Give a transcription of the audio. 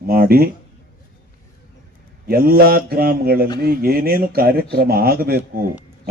ಮಾಡಿ ಎಲ್ಲ ಗ್ರಾಮಗಳಲ್ಲಿ ಏನೇನು ಕಾರ್ಯಕ್ರಮ ಆಗಬೇಕು.